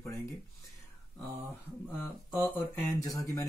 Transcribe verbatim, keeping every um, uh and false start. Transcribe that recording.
पढ़ेंगे। अ और एन जैसा कि मैंने।